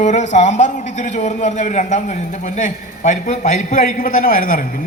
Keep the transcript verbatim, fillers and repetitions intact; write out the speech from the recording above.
ചോറ്, സാമ്പാർ കൂട്ടി ഇത്തിരി ചോറെന്ന് പറഞ്ഞാൽ അവർ രണ്ടാമത്, എന്റെ പൊന്നെ, പരിപ്പ് പരിപ്പ് കഴിക്കുമ്പോൾ തന്നെ വയറ് നിറയും. പിന്നെ.